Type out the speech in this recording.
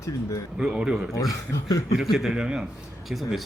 팁인데 어려워요. 되게. 이렇게 되려면 계속 며칠.